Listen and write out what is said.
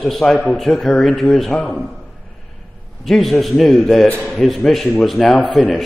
Disciple took her into his home. Jesus knew that his mission was now finished.